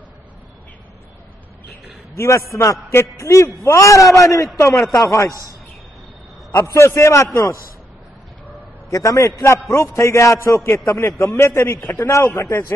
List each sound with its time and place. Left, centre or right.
2.1 s a man's voice: left
3.7 s a man's voice: left
5.3 s a man's voice: right
6.6 s a man's voice: left
8.9 s a man's voice: left